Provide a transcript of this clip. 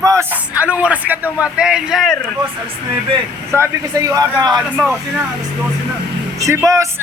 Boss, anong oras ka dumating, sir? Boss, alas 9. Sabi ko sa iyo, agahan mo. Alas 12 na, alas 12 na. Si Boss.